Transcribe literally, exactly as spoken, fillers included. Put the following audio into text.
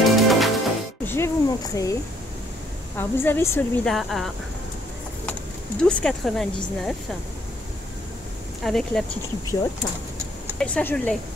Je vais vous montrer. Alors vous avez celui-là à douze quatre-vingt-dix-neuf avec la petite lupiote. Et ça, je l'ai.